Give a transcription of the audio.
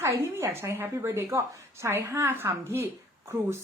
ใครที่ไม่อยากใช้ Happy Birthday ก็ใช้ 5 คำที่ครู